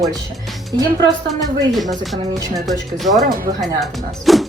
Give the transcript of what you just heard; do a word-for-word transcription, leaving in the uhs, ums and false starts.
Польщі. І їм просто невигідно з економічної точки зору виганяти нас.